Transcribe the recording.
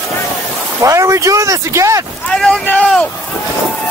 Why are we doing this again? I don't know!